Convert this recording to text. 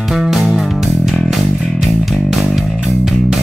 (no speech)